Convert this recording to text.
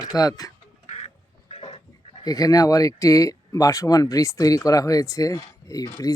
অর্থাৎ এখানে আবার একটি ভাসমান ব্রিজ তৈরি করা হয়েছে। এই ব্রিজ।